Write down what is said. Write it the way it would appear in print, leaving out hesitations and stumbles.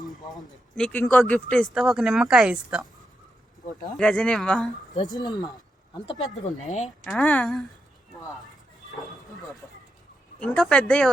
బాగుంది. నీకు ఇంకో గిఫ్ట్ ఇస్తాం, ఒక నిమ్మకాయ ఇస్తాం. ఇంకోట? గజనిమ్మ. గజనిమ్మ అంత పెద్దగా ఉన్నాయి. ఆ, వా. బాబా. ఇంకా పెద్ద.